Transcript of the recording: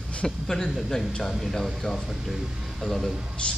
But in the meantime, you know, I go off and do a lot of